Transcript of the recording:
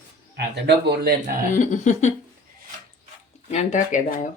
હા, તો ડબ્બો લઈને. અને ઢાકે દાયો.